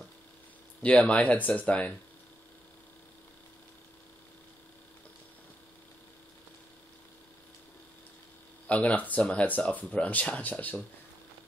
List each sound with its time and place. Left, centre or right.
0.8 s speech: centre
8.6 s speech: centre